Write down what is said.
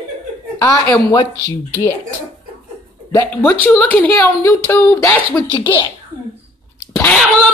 I am what you get. That what you looking here on YouTube, that's what you get. Pamela.